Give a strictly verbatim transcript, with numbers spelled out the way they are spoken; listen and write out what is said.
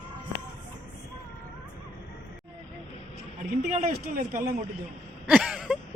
అడిగి ఇంటికి వెళ్ళడం ఇష్టం లేదు, పెళ్ళం కొట్టిద్దాం.